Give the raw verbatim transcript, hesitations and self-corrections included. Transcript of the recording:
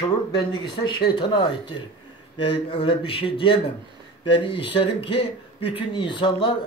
Olur, benlik ise şeytana aittir. Ben öyle bir şey diyemem. Ben isterim ki bütün insanlar.